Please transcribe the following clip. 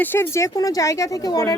দেশের যে কোনো জায়গা থেকে অর্ডার।